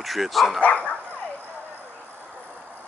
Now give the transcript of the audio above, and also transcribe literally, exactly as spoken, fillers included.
Patriot Center.